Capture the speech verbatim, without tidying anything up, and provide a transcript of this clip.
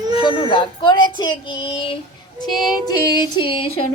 সোনু রাগ করেছে কি? ছি ছি ছি, সোনু।